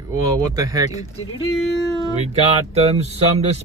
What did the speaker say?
Well, what the heck? Do, do, do, do. We got them some.